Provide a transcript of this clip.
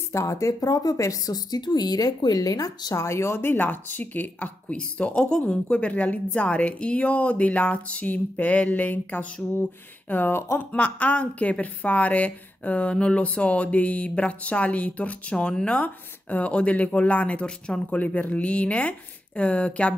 State proprio per sostituire quelle in acciaio dei lacci che acquisto, o comunque per realizzare io dei lacci in pelle, in cachou, ma anche per fare, non lo so, dei bracciali torchon o delle collane torchon con le perline che